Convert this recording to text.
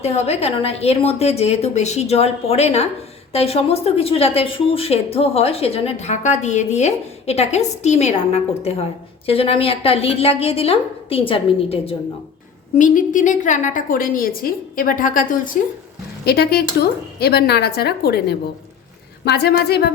হবে, কেননা এর মধ্যে যেহেতু বেশি জল পড়ে না, তাই সমস্ত কিছু যাতে সুসেদ্ধ হয় সেজন্য ঢাকা দিয়ে দিয়ে এটাকে স্টিমে রান্না করতে হয়। সেজন্য আমি একটা লিড লাগিয়ে দিলাম 3-4 মিনিটের জন্য। মিনিট তিনেক রান্নাটা করে নিয়েছি। এবার ঢাকা তুলছি। এটাকে একটু এবার নাড়াচাড়া করে নেব। মাঝে মাঝে এভাবে।